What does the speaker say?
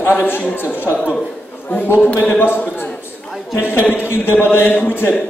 კარებში უწევს ჩადგომა. უმოქმედებას გრძნობს. ფეხები ტკივდება და ეღვიძება.